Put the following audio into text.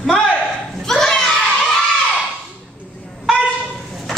前。